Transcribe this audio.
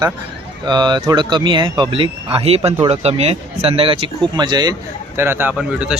आता थोडं कमी आहे, पब्लिक आहे पण थोडं कमी आहे. संध्याकाळची खूप मजा येईल. तर आता आपण व्हिडिओचा.